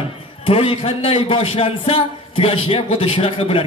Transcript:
To'y qanday boshlansa, tugashi ham xuddi shunaqa bo'lar.